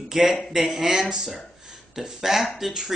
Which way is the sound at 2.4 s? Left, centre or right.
Centre.